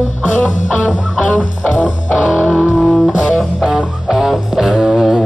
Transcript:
(no speech)